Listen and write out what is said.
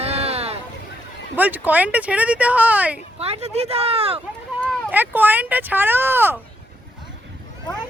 বলছি কয়েনটা ছেড়ে দিতে হয়। কয়েনটা দিয়ে দাও। এ কয়েনটা ছাড়ো।